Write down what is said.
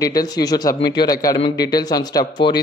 Details, you should submit your academic details, and step 4 is